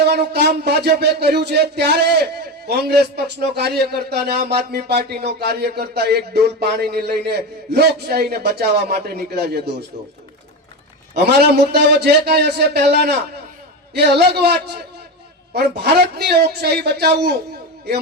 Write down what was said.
દેવાનું કામ ભાજપે કર્યું છે. ત્યારે કોંગ્રેસ પક્ષનો કાર્યકર્તા અને આમ આદમી પાર્ટીનો કાર્યકર્તા એક ડોલ પાણીની લઈને લોકશાહીને બચાવવા માટે નીકળ્યા છે. દોસ્તો, અમારા મુદ્દાઓ જે કાંઈ હશે પહેલાના એ અલગ વાત છે, પણ ભારતની લોકશાહી બચાવવું એ.